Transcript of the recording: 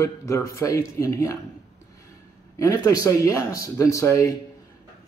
Put their faith in him? And if they say yes, then say,